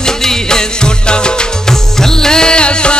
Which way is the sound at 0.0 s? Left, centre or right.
Centre.